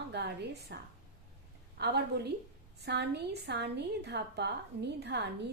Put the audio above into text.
গা রে সা। আবার বলি, সানি সানি ধাপা নিধা নি।